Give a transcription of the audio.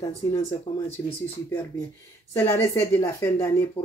Sinon, c'est comment? Je me suis super bien. C'est la recette de la fin d'année pour